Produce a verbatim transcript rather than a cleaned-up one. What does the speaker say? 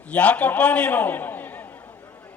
ಯಾಕಪ್ಪ ನೀನು?